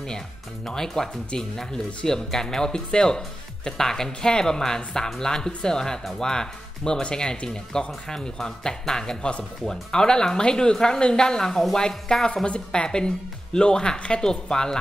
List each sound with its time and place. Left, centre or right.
0.7 s a woman's voice: centre